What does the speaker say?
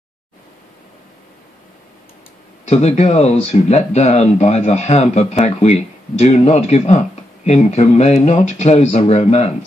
To the girls who let down by the hamper pack, we do not give up. Income may not close a romance.